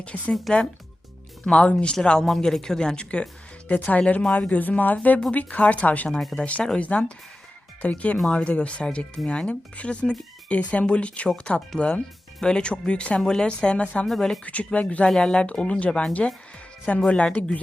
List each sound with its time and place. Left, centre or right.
0.0 s speech: left
1.5 s speech: left
6.1 s speech: centre
6.4 s speech: left
14.4 s speech: left
15.0 s speech: centre